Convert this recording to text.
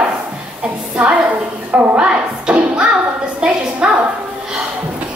And suddenly, a rice came out of the statue's mouth.